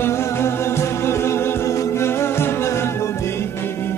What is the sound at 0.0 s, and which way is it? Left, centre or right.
Music, left.